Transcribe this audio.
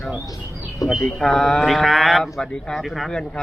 สวัสดีครับ สวัสดีครับ สวัสดีครับ สวัสดีครับ เพื่อนๆครับ